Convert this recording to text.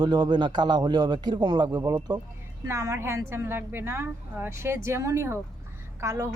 হলে হবে না কালা হলে হবে, কিরকম লাগবে বলো তো? না, আমার হ্যান্ডসাম লাগবে না, সে যেমনই হোক, কালো।